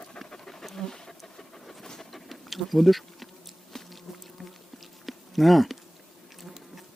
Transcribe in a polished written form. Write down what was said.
Будеш? На.